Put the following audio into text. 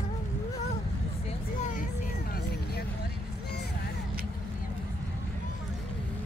236, esse aqui agora eles lançaram.